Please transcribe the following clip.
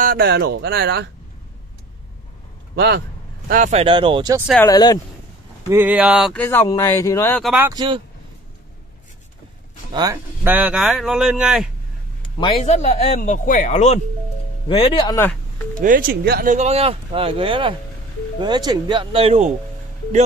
Để nổ cái này đã. Vâng, ta phải để nổ chiếc xe này lên. Vì cái dòng này thì nói các bác chứ. Đấy, đề cái nó lên ngay. Máy rất là êm và khỏe luôn. Ghế điện này, ghế chỉnh điện đây các bác nhá. Đấy, ghế này, ghế chỉnh điện đầy đủ.